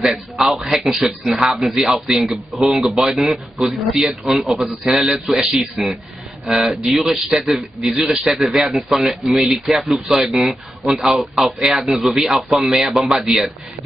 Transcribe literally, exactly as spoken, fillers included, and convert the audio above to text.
Auch Heckenschützen haben sie auf den ge- hohen Gebäuden positioniert, um Oppositionelle zu erschießen. Äh, die syrischen Städte, die syrischen Städte werden von Militärflugzeugen und auf, auf Erden sowie auch vom Meer bombardiert.